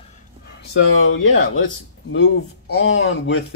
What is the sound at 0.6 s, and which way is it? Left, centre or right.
Speech, left.